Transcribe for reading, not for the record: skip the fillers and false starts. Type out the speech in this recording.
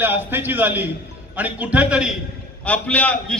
आस्थेची झाली आणि कुठेतरी आपल्या.